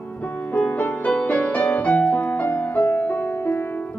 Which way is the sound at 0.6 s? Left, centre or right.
Left.